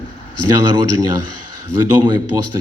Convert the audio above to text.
З дня народження відомої постаті.